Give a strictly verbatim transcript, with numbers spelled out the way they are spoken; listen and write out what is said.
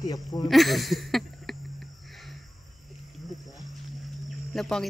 எப்பவுமே. இல்லை.